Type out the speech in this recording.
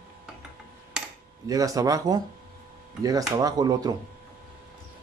Llega hasta abajo, llega hasta abajo el otro.